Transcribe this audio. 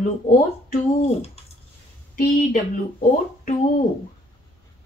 TWO 2, TWO 2.